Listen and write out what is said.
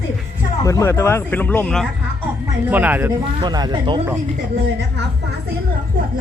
มืดๆแต่ว่าเป็นลมๆเนาะ นะคะออกใหม่เลย บ่น่าจะตกดอก เป็นรุ่น limited เลยนะคะ ฝาสีเหลืองขวด